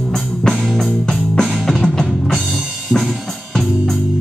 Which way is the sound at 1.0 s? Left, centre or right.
Centre.